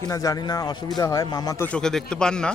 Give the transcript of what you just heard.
কিনা জানি না, অসুবিধা হয়, মামা তো চোখে দেখতে পান না।